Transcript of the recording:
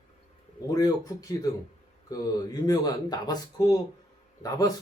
오레오 쿠키 등 그 유명한 나바스코.